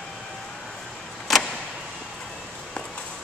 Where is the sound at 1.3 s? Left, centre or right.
Centre.